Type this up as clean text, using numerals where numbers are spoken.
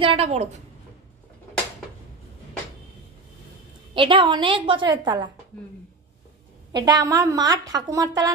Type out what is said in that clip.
তালাটা বড়, এটা অনেক বছরের তালা। এটা আমার মা ঠাকুমার তালা।